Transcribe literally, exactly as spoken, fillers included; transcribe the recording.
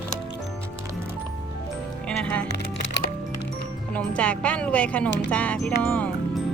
นี่นะคะ ขนมจากบ้านรวยขนมจ้าพี่น้อง